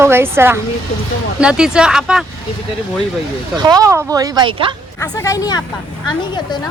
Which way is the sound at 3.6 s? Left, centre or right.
Centre.